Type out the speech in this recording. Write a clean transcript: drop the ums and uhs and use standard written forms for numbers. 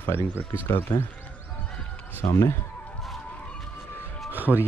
Firing practice करते हैं सामने। और।